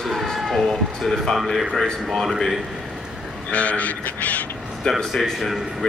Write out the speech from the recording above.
Support to the family of Grace and Barnaby. Devastation. We